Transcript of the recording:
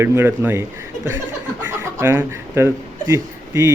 मिळत नाही. तर ती ती.